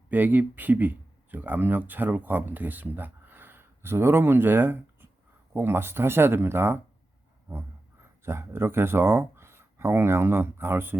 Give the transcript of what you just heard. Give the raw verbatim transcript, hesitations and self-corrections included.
빼기 PB, 즉 압력차를 구하면 되겠습니다. 그래서 이런 문제 꼭 마스터 하셔야 됩니다. 어, 자, 이렇게 해서 화공양론 나올 수.